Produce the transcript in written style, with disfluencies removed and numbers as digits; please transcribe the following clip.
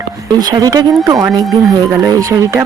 এই শাড়িটা কিন্তু অনেক দিন হয়ে গেল, এই শাড়িটা।